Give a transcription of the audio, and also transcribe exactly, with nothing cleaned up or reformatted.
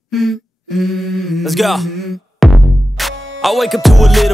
Let's go. I wake up to a little.